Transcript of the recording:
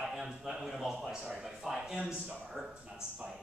M, I'm going to multiply, sorry, by phi m star, not phi.